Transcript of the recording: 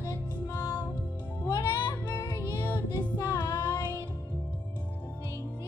And small, whatever you decide, the things